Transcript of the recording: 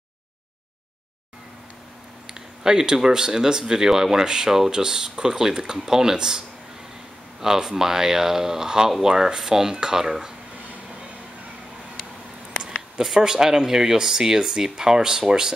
Hi YouTubers, in this video I want to show just quickly the components of my Hotwire foam cutter. The first item here you'll see is the power source.